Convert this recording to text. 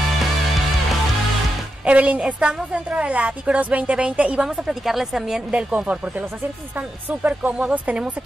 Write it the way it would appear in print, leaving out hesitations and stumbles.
Evelyn, estamos dentro de la T-Cross 2020 y vamos a platicarles también del confort, porque los asientos están súper cómodos. Tenemos aquí